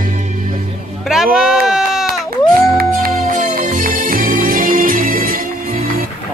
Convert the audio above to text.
¡Bravo!